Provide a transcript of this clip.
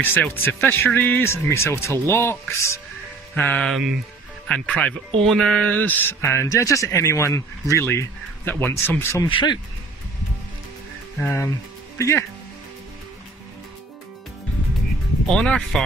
We sell to fisheries and we sell to lochs and private owners and yeah, just anyone really that wants some trout. But yeah. On our farm.